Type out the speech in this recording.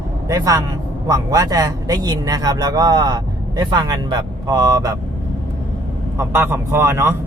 ได้ฟังหวังว่าจะได้ยินนะครับ แล้วก็ได้ฟังกันแบบพอแบบ หอมปากหอมคอเนาะ